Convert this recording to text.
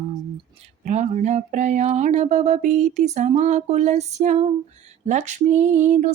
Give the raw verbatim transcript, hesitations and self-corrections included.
ప్రాణప్రయాణభవభీతి సమాకులస్య Lakshmi.